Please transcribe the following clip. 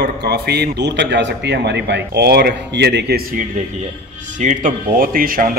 और काफ़ी दूर तक जा सकती है हमारी बाइक। और ये देखिए सीट, देखिए सीट तो बहुत ही शानदार।